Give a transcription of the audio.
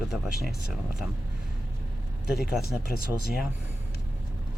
Dawać nie chcę, bo tam delikatna precozja.